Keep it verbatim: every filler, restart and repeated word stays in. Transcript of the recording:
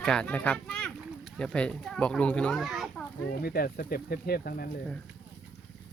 กาศนะครับ เดี๋ยวไปบอกลุงที่นู้นนะ โอ้มีแต่สเต็ปเทพๆทั้งนั้นเลย